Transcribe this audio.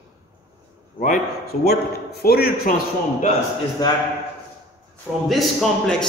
Right? So what Fourier transform does is that from this complex